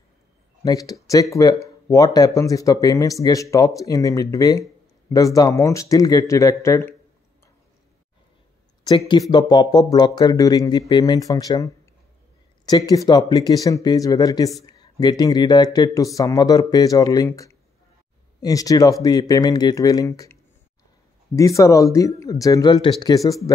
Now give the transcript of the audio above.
Next, check what happens if the payments get stopped in the midway. Does the amount still get deducted? Check if the pop-up blocker during the payment function. Check if the application page, whether it is getting redirected to some other page or link instead of the payment gateway link. These are all the general test cases.